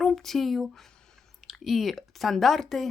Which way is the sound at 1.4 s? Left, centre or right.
Centre.